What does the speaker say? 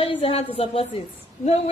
Use your hand to support it. No.